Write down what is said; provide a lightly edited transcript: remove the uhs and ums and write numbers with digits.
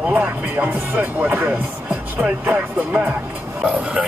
Love me, I'm sick with this. Straight gangster Mac.